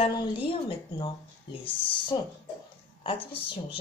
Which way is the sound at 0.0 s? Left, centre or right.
Left.